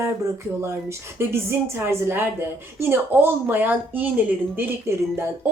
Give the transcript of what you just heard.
Bırakıyorlarmış ve bizim terziler de yine olmayan iğnelerin deliklerinden.